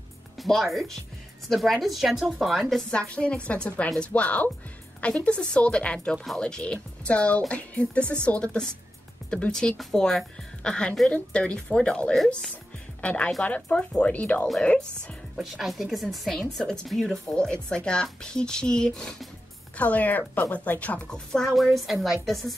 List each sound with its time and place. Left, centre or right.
0.4 s speech: centre
2.9 s speech: centre
6.1 s speech: centre
13.0 s speech: centre
15.3 s speech: centre
19.8 s speech: centre
21.5 s speech: centre